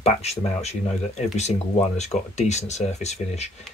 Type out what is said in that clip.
Batch them out so you know that every single one has got a decent surface finish.